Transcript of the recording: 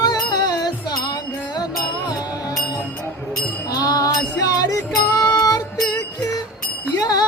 सांगना. आषाढी कार्तिकी.